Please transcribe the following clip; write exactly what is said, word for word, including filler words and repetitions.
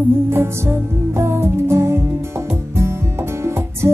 กับฉันบ้างไหม เธอ